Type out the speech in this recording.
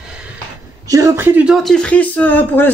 J'ai repris du dentifrice pour les